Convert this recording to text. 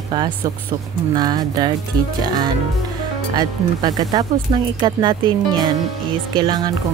Pasuksok na dirty dyan. At pagkatapos ng ikat natin yan is kailangan kong